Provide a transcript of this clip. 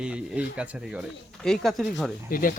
এই কাছারি ঘরে। এই কাচেরি ঘরে। এটা।